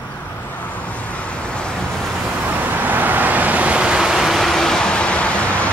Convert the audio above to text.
(no speech)